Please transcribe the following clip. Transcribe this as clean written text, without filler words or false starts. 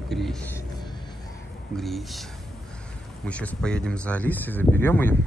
Грейсь. Грейсь. Мы сейчас поедем за Алисой, заберем ее.